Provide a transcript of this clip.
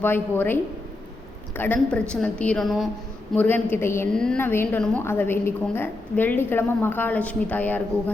செவ்வாய் ஹோரை. கடன் பிரச்சனை தீரணும், முருகன்கிட்ட என்ன வேண்டணுமோ அதை வேண்டிக்கோங்க. வெள்ளிக்கிழமை மகாலட்சுமி தாயாருக்கு.